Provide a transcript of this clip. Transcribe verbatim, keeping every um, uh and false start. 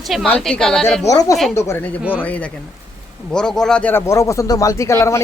Multi colour যারা বড় পছন্দ করেন, এই যে বড়, এই দেখেন বড় গলা, যারা বড় পছন্দ মাল্টি কালার মানে।